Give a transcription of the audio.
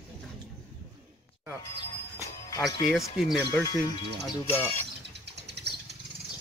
RKS ki member sing aduga.